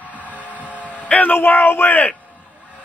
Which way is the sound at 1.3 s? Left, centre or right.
Left.